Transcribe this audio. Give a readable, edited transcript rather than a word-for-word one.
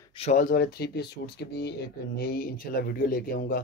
Shawls वाले 3 piece suits की भी एक नई इंशाल्लाह वीडियो लेके आऊँगा।